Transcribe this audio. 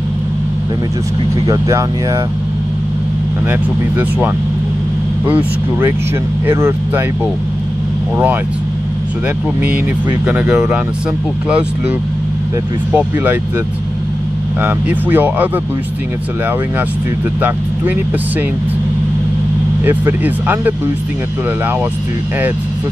Let me just quickly go down here, and that will be this one, boost correction error table. All right, so that will mean if we're going to go around a simple closed loop that we've populated, if we are overboosting, it's allowing us to deduct 20%. If it is under boosting, it will allow us to add